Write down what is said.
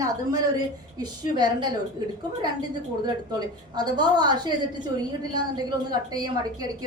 അതുമ്മലൊരു issue വരണ്ടല്ലോ. എടുക്കുമ്പോൾ 2 inch കൂടുതൽ എടുത്തോളി. അഥവാ വാഷ് ചെയ്തിട്ട് ചുരുങ്ങിയിട്ടില്ല എന്നുണ്ടെങ്കിൽ ഒന്ന് കട്ട് ചെയ്യാൻ മടക്കി അടിക്കുക.